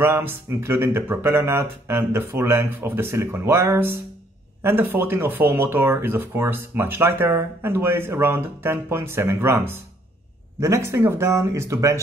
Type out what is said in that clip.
Grams, including the propeller nut and the full length of the silicone wires. And the 1404 motor is of course much lighter and weighs around 10.7 grams. The next thing I've done is to bench